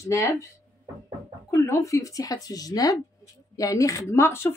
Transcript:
الجناب كلهم في فتيحات في الجناب، يعني خدمة. شوف.